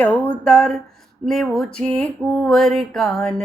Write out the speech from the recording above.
અવતાર લેવો છે કુંવર કાન.